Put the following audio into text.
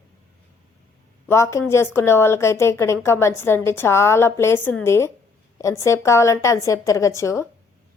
Walking చేసుకునే వాళ్ళకైతే ఇక్కడ ఇంకా మంచిదండి. చాలా ప్లేస్ ఉంది. ఎంతసేపు కావాలంటే అంతసేపు తిరగచ్చు.